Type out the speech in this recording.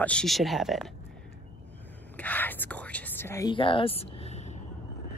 She should have it. God, it's gorgeous today, you guys.